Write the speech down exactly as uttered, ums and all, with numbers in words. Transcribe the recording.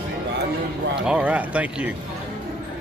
All right, thank you.